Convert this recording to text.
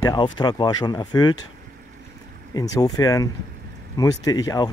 Der Auftrag war schon erfüllt. Insofern musste ich auch